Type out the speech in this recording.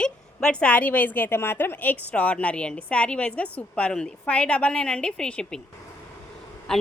But sari వైజ్గా అయితే మాత్రం ఎక్స్ట్రా ఆర్డినరీ అండి. శారీ వైజ్గా సూపర్ ఉంది. 599 అండి, ఫ్రీ షిప్పింగ్.